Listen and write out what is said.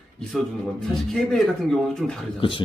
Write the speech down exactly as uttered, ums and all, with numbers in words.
있어주는 건데 사실 케이비엘 같은 경우는 좀 다르잖아요. 그치.